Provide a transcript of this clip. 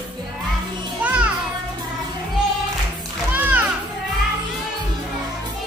If you're happy and you know it, clap your hands. If you're happy and you know it.